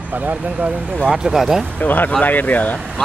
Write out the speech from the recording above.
పదార్థం కాదంటే వాటర్ కాదా? వాటర్ తాగేది కదా.